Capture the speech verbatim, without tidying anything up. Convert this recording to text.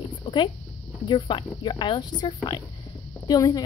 Okay? You're fine. Your eyelashes are fine. The only thing